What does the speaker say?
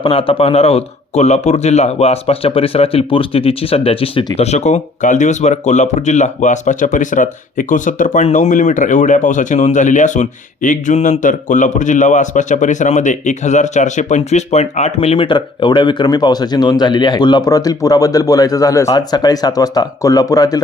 आपण आता पाहणार आहोत कोल्हापूर जिल्हा व आसपासच्या परिसरातील पूरस्थितीची सध्याची स्थिती. दर्शको, काल दिवसभर कोल्हापूर जिल्हा व आसपासच्या परिसरात 69.9 मिलीमीटर एवढ्या पावसाची नोंद झालेली असून 1 जून नंतर कोल्हापूर जिल्हा व आसपासच्या परिसरामध्ये 1425.8 मिलीमीटर एवढ्या विक्रमी पावसाची नोंद झालेली आहे. कोल्हापुरातील पुराबद्दल बोलायचं झालं, आज सकाळी 7 वाजता कोल्हापुरातील.